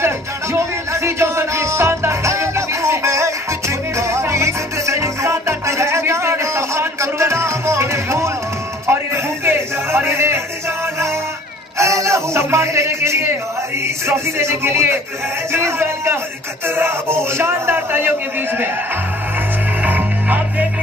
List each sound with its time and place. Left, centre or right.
1.0 s music: right
11.8 s speech: right
13.8 s music: right
16.6 s speech: right
19.8 s music: right